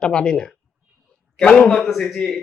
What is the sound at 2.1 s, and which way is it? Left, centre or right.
Speech, centre.